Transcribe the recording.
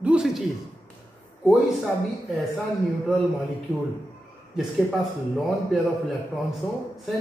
दूसरी चीज, कोई सा भी ऐसा न्यूट्रल मॉलिक्यूल जिसके पास lone pair of electrons हो,